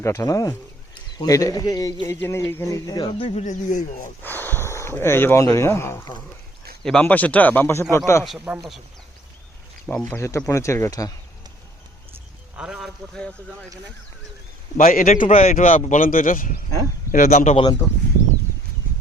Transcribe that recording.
কাঠা না? এটা এই যে এইখানে। 2 ফিট এদিকে। এই যে বাউন্ডারি না? এই বাম পাশেরটা, বাম পাশের প্লটটা? বাম পাশে। বাম পাশেরটা 3.75 কাঠা। আর আর কোথায় আছে জানো এখানে? ভাই, এটা একটু প্রায় একটু বলেন তো এটার। হ্যাঁ? এটার দামটা বলেন তো।